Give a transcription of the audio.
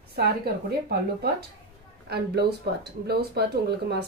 சாரிக்கு வரக்கூடிய pallu part and blouse part. Blouse part உங்களுக்கு.